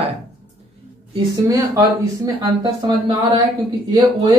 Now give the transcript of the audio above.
इसमें और इसमें अंतर समझ में आ रहा है, क्योंकि ये OH।